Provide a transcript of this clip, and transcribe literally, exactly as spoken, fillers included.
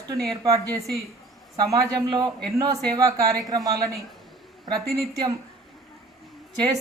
ట్రస్టుని ఏర్పాటు చేసి సమాజంలో ఎన్నో సేవా కార్యక్రమాలని ప్రతినిత్యం చేస్తూ.